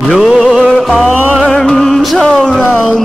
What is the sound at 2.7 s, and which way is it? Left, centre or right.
Speech, centre.